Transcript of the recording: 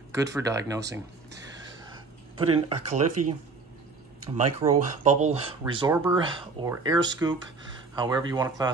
Good for diagnosing. Put in a Califfi micro bubble resorber or air scoop, however you want to